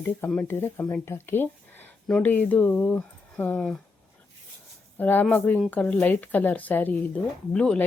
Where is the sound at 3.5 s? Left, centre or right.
Centre.